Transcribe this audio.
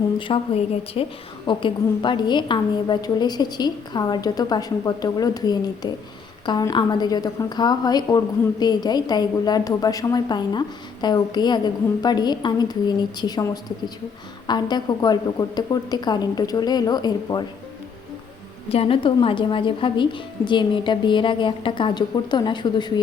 ঘুম সব হয়ে গেছে। ওকে ঘুম পাড়িয়ে আমি এবার চলে এসেছি খাওয়ার যত বাসনপত্রগুলো ধুয়ে নিতে, কারণ আমাদের যতক্ষণ খাওয়া হয় ওর ঘুম পেয়ে যায়, তাই এগুলো আর ধোবার সময় পাই না। তাই ওকেই আগে ঘুম পাড়িয়ে আমি ধুয়ে নিচ্ছি সমস্ত কিছু। আর দেখো গল্প করতে করতে কারেন্টও চলে এলো। এরপর জানো তো মাঝে মাঝে ভাবি যে মেয়েটা বিয়ের আগে একটা কাজও করতো না, শুধু শুয়ে।